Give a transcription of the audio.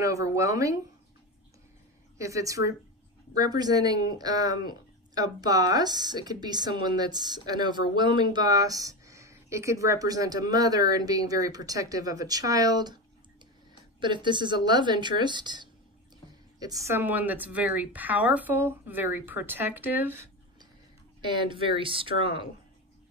Overwhelming. If it's representing a boss, it could be someone that's an overwhelming boss. It could represent a mother and being very protective of a child. But if this is a love interest, it's someone that's very powerful, very protective, and very strong.